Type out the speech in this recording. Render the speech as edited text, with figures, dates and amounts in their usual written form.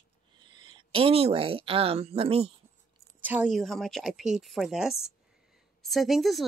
Anyway, let me tell you how much I paid for this. So I think this